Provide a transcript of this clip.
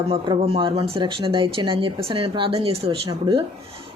ప్రభు మారు మనసు రక్షణ దయచేయండి అని చెప్పేసి నేను ప్రార్థన చేస్తూ వచ్చినప్పుడు.